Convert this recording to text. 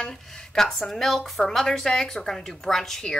Got some milk for Mother's Day because we're going to do brunch here.